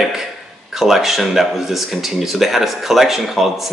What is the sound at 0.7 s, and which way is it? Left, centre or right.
Speech, centre.